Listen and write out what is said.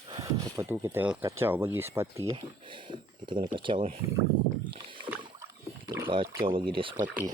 Lepas tu kita kacau bagi sepati. Kita kena kacau ni. Kita kacau bagi dia sepati.